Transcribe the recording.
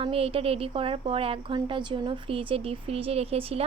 আমি এইটা রেডি করার পর 1 ঘন্টার জন্য ডিপ ফ্রিজে রেখেছিলাম।